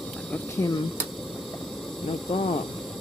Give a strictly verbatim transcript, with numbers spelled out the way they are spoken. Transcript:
ตัดรสเค็ม แล้วก็